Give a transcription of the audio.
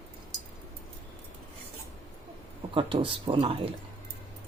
ఒక 2 spoon oil.